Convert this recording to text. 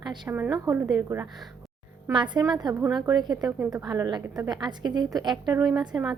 আর সামান্য হলুদের গুঁড়া। মাছের মাথা ভুনা করে খেতেও কিন্তু ভালো লাগে, তবে আজকে যেহেতু একটা রুই মাছের মাথা।